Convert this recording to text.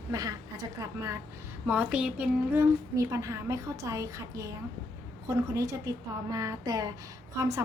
นะคะอาจจะกลับมาหมอตีเป็นเรื่องมีปัญหาไม่เข้าใจขัดแย้ง คนคนนี้จะติดต่อมาแต่ความสัม